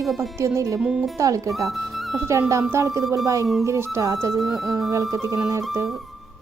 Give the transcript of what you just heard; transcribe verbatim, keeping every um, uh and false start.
ഭക്തിയൊന്നും ഇല്ല മൂത്ത ആൾക്ക് കേട്ടോ. പക്ഷെ രണ്ടാമത്തെ ആൾക്ക് ഇതുപോലെ ഭയങ്കര ഇഷ്ടമാണ്. അച്ചാച്ചൻ വിളക്കെത്തിക്കുന്ന നേരത്ത്.